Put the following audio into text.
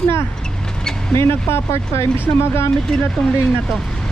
Na may nagpa-park pa, imbis na magamit nila tong lane na to.